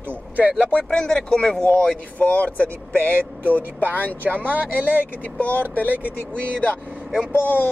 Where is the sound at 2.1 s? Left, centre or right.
Left.